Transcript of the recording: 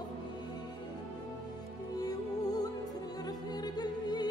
Die unserer Vergnügen.